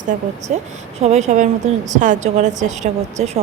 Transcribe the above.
করছে, সবাই সবার মতন সাহায্য করার চেষ্টা করছে।